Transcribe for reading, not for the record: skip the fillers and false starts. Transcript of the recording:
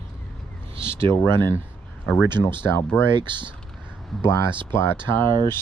Still running original style brakes, Blysply tires.